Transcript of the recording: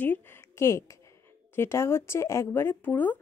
Cake, যেটা হচ্ছে একবারে পুরো।